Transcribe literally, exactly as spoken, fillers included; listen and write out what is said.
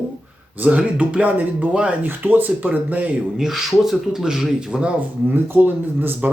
Взагалі дупля не відбиває, ніхто це перед нею, ні що це тут лежить. Вона ніколи не, не збирала.